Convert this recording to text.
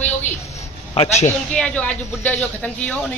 होगी। अच्छा। बाकी उनके यहाँ जो आज बुड्ढा जो खत्म की हो।